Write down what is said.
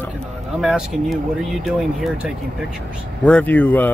I'm asking you, what are you doing here taking pictures? Where have you